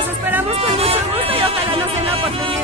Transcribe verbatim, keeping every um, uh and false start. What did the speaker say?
Esperamos con mucho gusto y ojalá nos den la oportunidad.